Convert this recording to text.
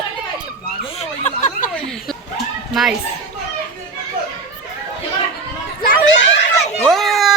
Nice. हो.